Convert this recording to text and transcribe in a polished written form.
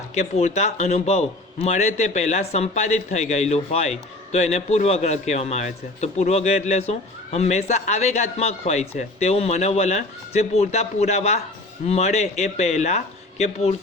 કે પૂરતા અનુભવ મળે તે પહેલાં સંપાદિત થઈ ગયેલું હોય તો એને પૂર્વગ્રહ કહેવામાં આવે છે. તો પૂર્વગ્રહ એટલે શું? હંમેશા આવેગાત્મક હોય છે તેવું મનોવલણ જે પૂરતા પુરાવા મળે એ પહેલાં કે.